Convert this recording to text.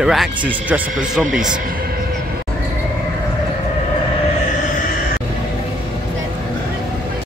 There are actors dressed up as zombies.